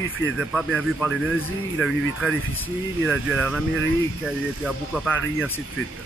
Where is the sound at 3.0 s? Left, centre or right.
Left.